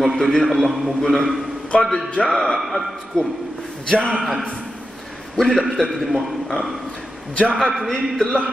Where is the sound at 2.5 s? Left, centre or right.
Centre.